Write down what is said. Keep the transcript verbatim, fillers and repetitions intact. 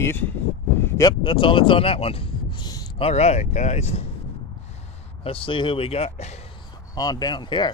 Yep, that's all that's on that one. All right, guys. Let's see who we got on down here.